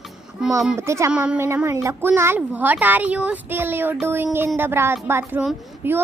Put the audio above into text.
मग तिच्या मम्मीनं म्हणलं, "Kunal, what are you still you doing in the bathroom? You